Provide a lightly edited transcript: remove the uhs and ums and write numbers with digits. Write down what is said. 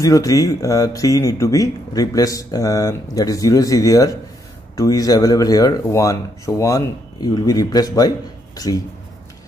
0 3, 3 need to be replaced, that is 0 is here, 2 is available here, 1. So 1 will be replaced by 3.